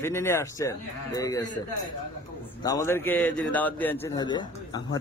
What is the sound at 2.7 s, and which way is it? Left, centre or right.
Speech, centre.